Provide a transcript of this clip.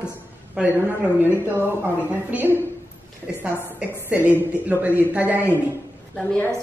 Para ir a una reunión y todo, ahorita en frío, estás excelente. Lo pedí en talla M. La mía es